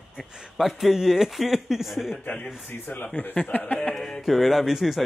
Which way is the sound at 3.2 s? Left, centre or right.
Left.